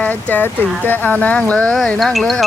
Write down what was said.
แจตึงแจเอานั่งเลย นั่งเลย